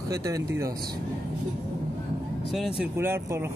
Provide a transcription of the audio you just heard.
GT22. Suelen circular por lo